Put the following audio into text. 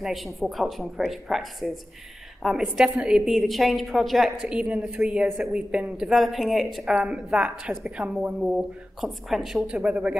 For cultural and creative practices. It's definitely a Be the Change project. Even in the 3 years that we've been developing it, that has become more and more consequential to whether we're